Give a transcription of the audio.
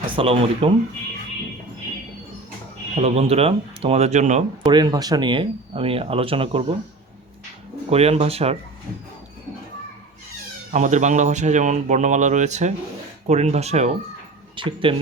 আসসালামু আলাইকুম। হ্যালো বন্ধুরা, তোমাদের জন্য কোরিয়ান ভাষা নিয়ে আমি আলোচনা করব। কোরিয়ান ভাষার আমাদের বাংলা ভাষায় যেমন বর্ণমালা রয়েছে, কোরিয়ান ভাষায়ও ঠিক তেমনি।